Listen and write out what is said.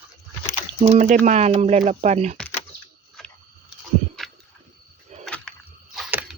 มันได้มานำแล้วละปันเนี่ย